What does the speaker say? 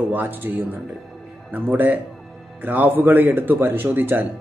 Watch ചെയ്യുന്നുണ്ട്. നമ്മുടെ ഗ്രാഫുകൾ എടുത്തു പരിശോധിച്ചാൽ.